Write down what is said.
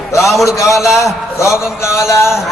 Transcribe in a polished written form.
రాముడు కావాలా? రోగం కావాలా?